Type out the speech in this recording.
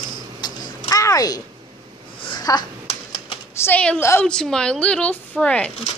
Owie! Ha! Say hello to my little friend.